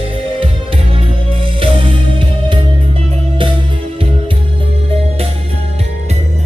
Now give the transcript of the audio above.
(no speech)